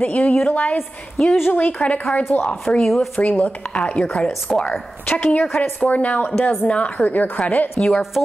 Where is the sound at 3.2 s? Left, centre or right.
Left.